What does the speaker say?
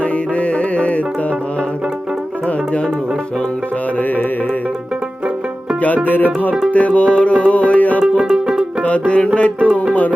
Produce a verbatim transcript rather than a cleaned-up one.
রে তাহার সাজানো সংসারে। যাদের ভাবতে বড় আপন, তাদের নাই তোমার।